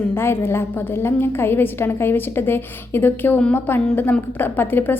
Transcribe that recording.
ഉണ്ടായിരുന്നില്ല. അപ്പോൾ അതെല്ലാം ഞാൻ കൈ വെച്ചിട്ട് ഇതൊക്കെ ഉമ്മ പണ്ട് നമുക്ക് പത്തിരി.